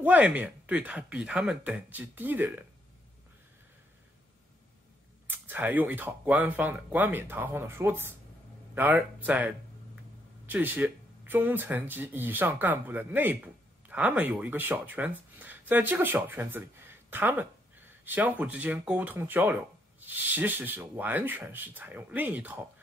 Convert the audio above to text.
外面对他比他们等级低的人，采用一套官方的冠冕堂皇的说辞。然而，在这些中层级以上干部的内部，他们有一个小圈子，在这个小圈子里，他们相互之间沟通交流，其实是完全是采用另一套。